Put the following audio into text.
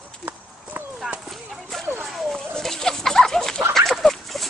Stop. Everybody.